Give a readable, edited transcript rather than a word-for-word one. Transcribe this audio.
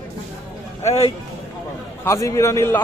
এই হাজি বিরিয়ানির।